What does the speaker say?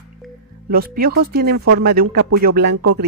Los piojos tienen forma de un capullo blanco gris.